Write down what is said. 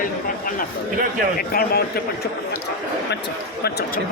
15, 51, 52, 53, 55, 55, 55.